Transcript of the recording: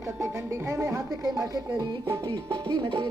تتی ٹھنڈی ایویں ہس کے مسخری کیتی۔ کی میں تیرے۔